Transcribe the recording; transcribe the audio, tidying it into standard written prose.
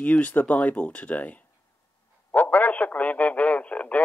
Use the Bible today? Well, basically, they